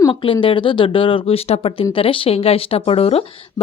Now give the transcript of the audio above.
ಮಕ್ಕಳಿಂದ ಹಿಡಿದು ದೊಡ್ಡೋರವರೆಗೂ ಇಷ್ಟಪಟ್ಟು ತಿಂತಾರೆ. ಶೇಂಗಾ ಇಷ್ಟಪಡೋರು.